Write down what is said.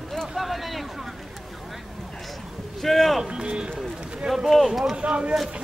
Sieja! Na bok!